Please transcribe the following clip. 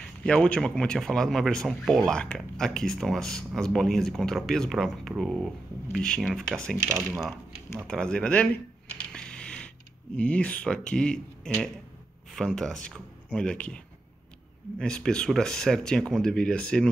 E a última, como eu tinha falado, uma versão polaca. Aqui estão as bolinhas de contrapeso para o bichinho não ficar sentado na traseira dele. E isso aqui é fantástico. Olha aqui. A espessura certinha como deveria ser.